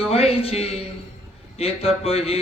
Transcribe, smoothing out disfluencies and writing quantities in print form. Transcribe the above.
व्हायची येता.